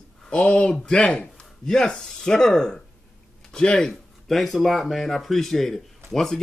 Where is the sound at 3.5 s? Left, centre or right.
Centre.